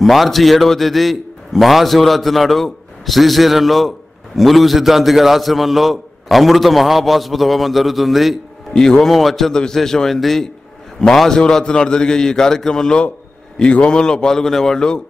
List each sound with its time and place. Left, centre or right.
0.0 s a man's voice: centre
8.7 s a man's voice: centre
9.1 s a man's voice: centre
11.3 s a man's voice: centre